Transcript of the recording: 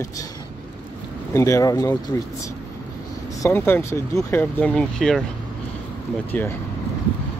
And there are no treats. Sometimes I do have them in here, but yeah.